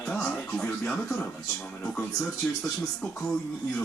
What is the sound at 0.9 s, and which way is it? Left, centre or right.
A man's voice, centre.